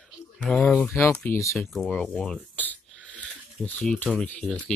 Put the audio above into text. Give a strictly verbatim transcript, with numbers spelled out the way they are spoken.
I will help you save the world once. Because you told me to.